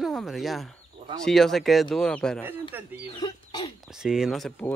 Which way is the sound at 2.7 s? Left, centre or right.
Centre.